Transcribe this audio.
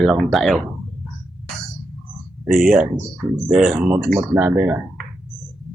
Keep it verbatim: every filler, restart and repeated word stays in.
Lang tayo. Ayan. Mut-mut natin ah.